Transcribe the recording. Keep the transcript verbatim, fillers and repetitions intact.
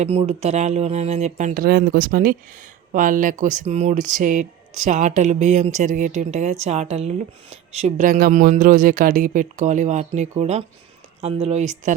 మూడు తరాలు అని అని చెప్పి అంటారు. అందుకోసమని వాళ్ళ కోసం మూడు చే చాటలు, బియ్యం చెరిగేటివి ఉంటాయి కదా, చాటలు శుభ్రంగా ముందు రోజే కడిగి పెట్టుకోవాలి. వాటిని కూడా అందులో ఇస్తారు.